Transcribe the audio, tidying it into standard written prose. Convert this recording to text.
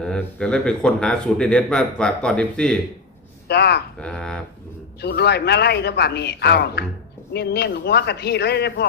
ก็เลยไปค้นหาสูตรเด็ดๆมาฝากตอน FC จ้า ครับ สูตรร้อยมาไล่แล้วบัดนี้ เอา ครับผม เน้นๆหัวกะทิเลยเด้อพ่อ